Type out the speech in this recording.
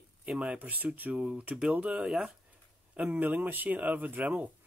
In my pursuit to build a milling machine out of a Dremel.